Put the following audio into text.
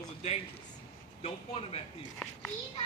Those are dangerous. Don't point them at people.